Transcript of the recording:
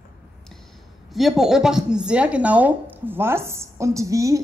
Wir beobachten sehr genau, was und wie